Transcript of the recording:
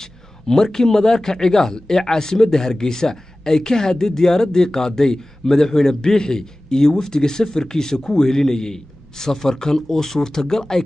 Markii madaarka Cigaal ee caasimadda Hargeysa ay ka hadday diyaaraddii qaaday Madaxweyne Biixi iyo wafdiga safarkiisa ku wehelinayey, safarkan oo suurtagal ay.